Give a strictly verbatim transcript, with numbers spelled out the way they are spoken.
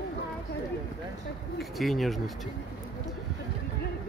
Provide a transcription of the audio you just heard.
Какие нежности.